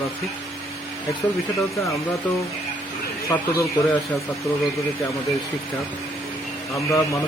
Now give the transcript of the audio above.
আছি। অ্যাকচুয়াল বিষয়টা হচ্ছে, আমরা তো ছাত্রদল করে আসি, আর ছাত্রদল থেকে আমাদের শিক্ষা, আমরা মানুষ।